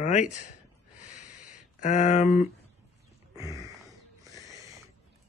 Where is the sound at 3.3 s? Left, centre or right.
Centre.